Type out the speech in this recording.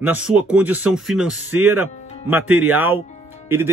Na sua condição financeira, material, ele